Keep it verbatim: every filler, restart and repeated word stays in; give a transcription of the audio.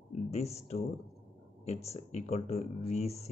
This two it's equal to V C.